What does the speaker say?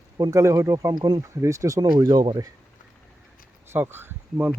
সোনকালে হয়তো ফাৰ্মখন ৰেজিষ্ট্ৰেশ্যনো হৈ যাব পাৰে। চাওক ইমান।